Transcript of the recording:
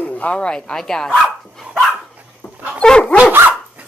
All right, I got it.